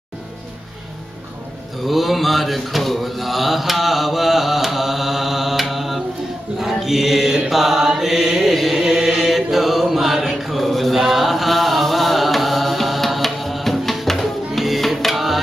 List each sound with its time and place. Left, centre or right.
1.9 s mantra: centre
15.0 s music: centre